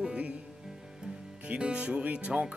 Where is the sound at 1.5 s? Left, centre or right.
Right.